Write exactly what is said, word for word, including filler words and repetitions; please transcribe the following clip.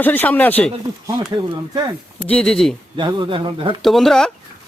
সরাসরি সামনে আসে। একটু সমস্যা বললাম, বুঝছেন? জি জি জি। দেখো দেখো দেখো। তো বন্ধুরা।